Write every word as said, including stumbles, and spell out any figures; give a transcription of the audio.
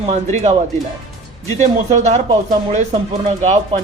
मांजरी गावातील आहे, जिथे मुसळधार पावसामुळे संपूर्ण गाव पाण्या.